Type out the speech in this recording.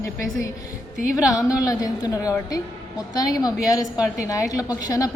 చెప్పేసి తీవ్ర ఆందోళన చెందుతున్నారు. కాబట్టి మొత్తానికి మా బీఆర్ఎస్ పార్టీ నాయకుల పక్షాన.